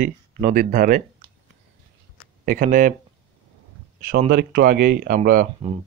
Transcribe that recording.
নদীর ধারে। এখানে সন্ধ্যার একটু আগেই আমরা।